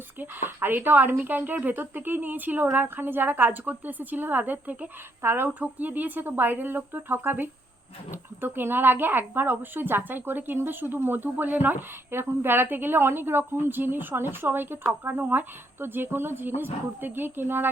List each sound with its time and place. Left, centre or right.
0.2 s speech: right
5.2 s speech: right
5.5 s speech: right